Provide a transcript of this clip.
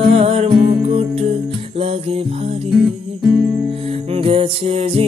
মুকুট লাগে ভারী গেছে।